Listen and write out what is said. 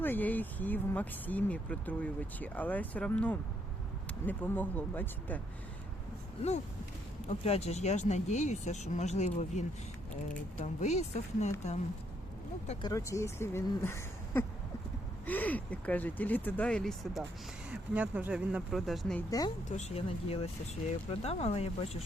Я їх і в Максимі протруювачі, але все одно не помогло, бачите? Ну, опять же, я ж надіюся, що, можливо, він там висохне, там. Ну, так, коротше, якщо він, як кажуть, или туди, или сюди. Понятно, вже він на продаж не йде, тож я надіялася, що я його продам, але я бачу,